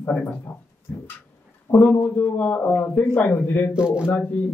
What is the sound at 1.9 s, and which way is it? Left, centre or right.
Speech, left.